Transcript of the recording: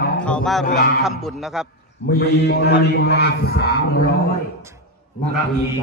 เข้ามาร่วมทำบุญนะครับ มีบริวาร 300 นาที